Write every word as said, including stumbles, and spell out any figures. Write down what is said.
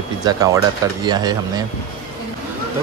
Pizza का order कर दिया है हमने। तो।